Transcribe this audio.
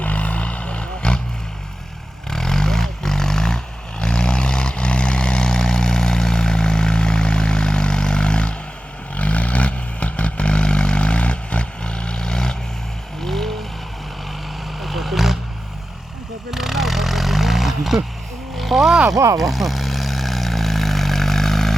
พ่อ พ่อบ่